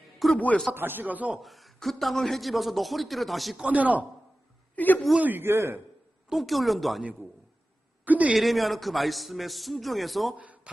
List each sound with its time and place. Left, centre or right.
0.2 s a man's voice: centre
0.7 s speech: right
1.4 s a man's voice: centre
3.7 s speech: right
4.7 s a woman's voice: left
5.2 s a man's voice: right
6.3 s a man's voice: centre
8.0 s a sound: right
8.3 s a man's voice: centre
10.3 s a sound: right